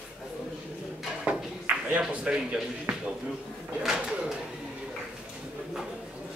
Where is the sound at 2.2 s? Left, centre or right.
Centre.